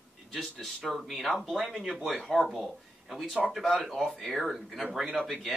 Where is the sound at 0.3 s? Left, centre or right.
Centre.